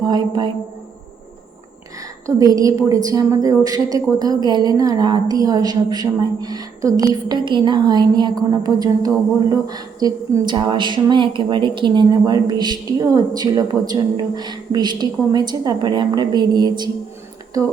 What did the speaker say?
ভয় পায়। তো বেরিয়ে পড়েছি। আমাদের ওর সাথে কোথাও গেলে না রাতই হয় সব সময়। তো গিফটটা কেনা হয়নি এখনও পর্যন্ত। ও বললো যে যাওয়ার সময় একেবারে কিনে নেবো। আর বৃষ্টিও হচ্ছিলো প্রচণ্ড, বৃষ্টি কমেছে তারপরে আমরা বেরিয়েছি। তো।